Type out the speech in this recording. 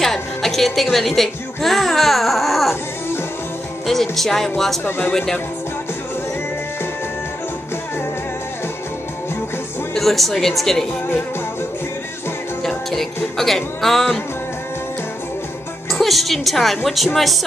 I can't think of anything. Ah! There's a giant wasp on my window. It looks like it's gonna eat me. No, I'm kidding. Okay, question time. What should my